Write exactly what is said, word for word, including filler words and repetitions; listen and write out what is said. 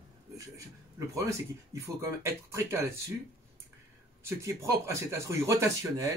Je, je, le problème, c'est qu'il faut quand même être très clair là-dessus. Ce qui est propre à cette astrologie rotationnelle,